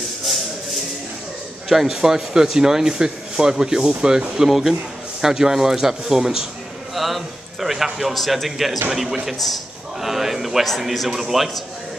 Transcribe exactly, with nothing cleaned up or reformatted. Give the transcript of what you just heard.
James, five thirty-nine, your fifth five-wicket haul for Glamorgan. How do you analyse that performance? Um, very happy, obviously. I didn't get as many wickets uh, in the West Indies as I would have liked.